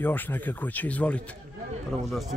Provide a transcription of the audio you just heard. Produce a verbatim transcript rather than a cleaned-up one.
Još neke kuće, izvolite. Prvo da.